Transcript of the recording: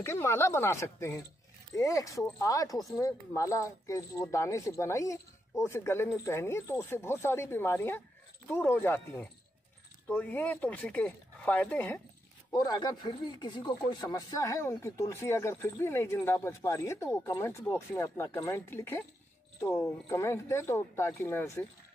के माला बना सकते हैं। 108 उसमें माला के वो दाने से बनाइए और उसे गले में पहनिए तो उससे बहुत सारी बीमारियां दूर हो जाती हैं। तो ये तुलसी के फ़ायदे हैं। और अगर फिर भी किसी को कोई समस्या है, उनकी तुलसी अगर फिर भी नहीं जिंदा बच पा रही है, तो वो कमेंट बॉक्स में अपना कमेंट लिखें, तो कमेंट दे तो ताकि मैं उसे।